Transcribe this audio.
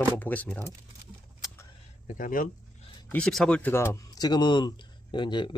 한번 보겠습니다. 이렇게 하면 24V가 지금은 이제.